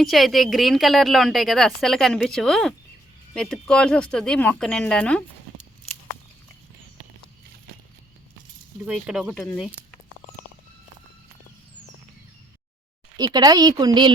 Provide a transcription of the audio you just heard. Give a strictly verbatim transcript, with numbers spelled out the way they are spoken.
అయితే గ్రీన్ కలర్లో ఉంటాయి కదా, అస్సలు కనిపించవు, వెతుక్కోవాల్సి వస్తుంది మొక్క నిండాను. ఇదిగో ఇక్కడ ఒకటి ఉంది. ఇక్కడ ఈ కుండీలో.